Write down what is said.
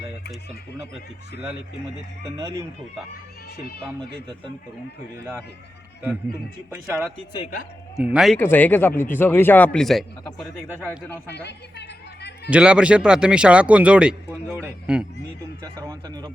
याचं एक संपूर्ण प्रतीक शिलालेखीमध्ये तिथं न लिहून ठेवता शिल्पामध्ये जतन करून ठेवलेलं आहे. तर तुमची पण शाळा तीच आहे का? नाही, एकच आहे, एकच आपली ती सगळी शाळा आपलीच आहे. आता परत एकदा शाळेचं नाव सांगा. जिल्हा परिषद प्राथमिक शाळा कोंजवडे. कोंजवडे. हं. मी तुमच्या सर्वांचा निरोप.